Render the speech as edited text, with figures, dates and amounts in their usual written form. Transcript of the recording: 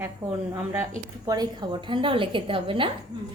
এখন আমরা একটু পরেই খাবো, ঠান্ডা হলে খেতে হবে না।